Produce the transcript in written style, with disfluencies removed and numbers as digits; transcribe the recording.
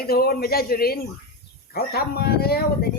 โทนไม่ใช่สุรินทร์เขาทำมาแล้วแต่